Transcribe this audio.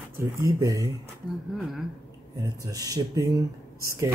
Through eBay. And it's a shipping scale.